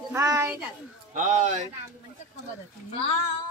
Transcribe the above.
Hi. Hi.